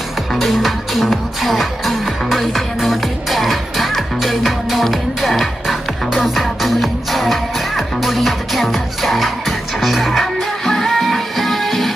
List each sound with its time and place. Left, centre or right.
0.3 s music: centre